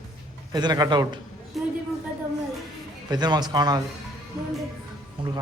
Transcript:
எத்தனை cut out? 139. இப்போ எத்தனை மார்க்ஸ் காணாது? 3. 3.